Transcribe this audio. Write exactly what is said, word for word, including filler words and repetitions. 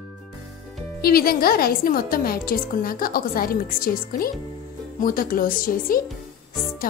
ఈ విధంగా రైస్ని మొత్తం యాడ్ చేసుకున్నాక ఒకసారి మిక్స్ చేసుకుని మూత క్లోజ్ చేసి స్టవ్